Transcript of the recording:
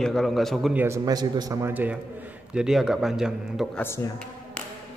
Ya, kalau nggak Shogun ya Smash, itu sama aja ya. Jadi agak panjang untuk asnya.